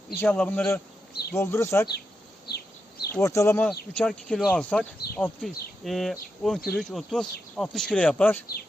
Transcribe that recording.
İnşallah bunları doldurursak ortalama 3'er kilo alsak 6, 10 kilo 3 30 60 kilo yapar.